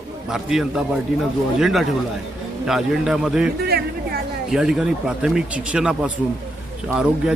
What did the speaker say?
भारतीय जनता पार्टीनं जो अजेंडा ठेवला आहे, त्या अजेंड्यामध्ये या ठिकाणी प्राथमिक शिक्षणापासून आरोग्य.